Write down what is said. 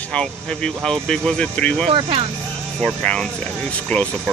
How heavy? How big was it? 3 what? 4 pounds. 4 pounds. Yeah, it was close to 4.